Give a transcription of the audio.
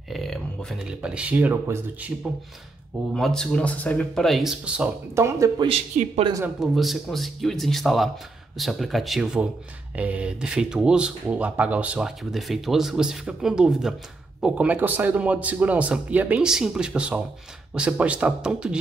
movendo ele para lixeira ou coisa do tipo. O modo de segurança serve para isso, pessoal. Então, depois que, por exemplo, você conseguiu desinstalar o seu aplicativo defeituoso ou apagar o seu arquivo defeituoso, você fica com dúvida. Pô, como é que eu saio do modo de segurança? E é bem simples, pessoal. Você pode estar tanto